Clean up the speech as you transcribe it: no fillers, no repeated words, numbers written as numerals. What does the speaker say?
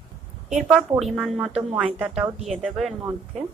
এরপর পরিমাণ মতো ময়দাটাও দিয়ে দেবো এর মধ্যে।